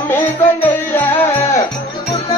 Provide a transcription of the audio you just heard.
మీ Sangaiah.